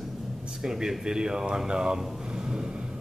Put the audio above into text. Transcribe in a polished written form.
This is going to be a video on